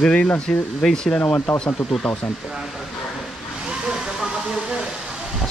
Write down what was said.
Range sila ng 1,000 to 2,000 po.